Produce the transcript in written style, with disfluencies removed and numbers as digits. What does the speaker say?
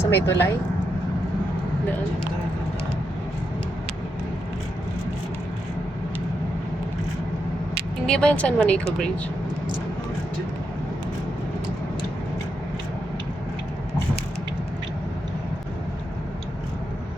Sa may tulay? Doon. Diyan tayo dadaan. Hindi ba yan San Juanico Bridge? Hindi.